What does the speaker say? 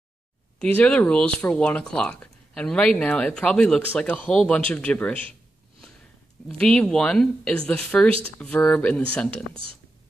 These are the rules for 1 o'clock, and right now it probably looks like a whole bunch of gibberish. V1 is the first verb in the sentence.